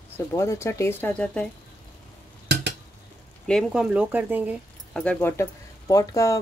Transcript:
सो बहुत अच्छा टेस्ट आ जाता है। फ्लेम को हम लो कर देंगे। अगर बॉटम पॉट का